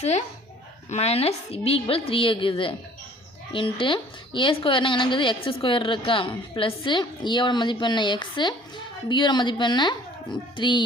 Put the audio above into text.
Minus பிக்கு பதில் three இருக்குது. இன்ட்டு ஏ ஸ்கொயர்னா என்னங்குது? எக்ஸ் ஸ்கொயர் இருக்கா? ப்ளஸ்ஸு ஏவோட மதிப்பு என்ன? எக்ஸு. பியோட மதிப்பு என்ன? த்ரீ.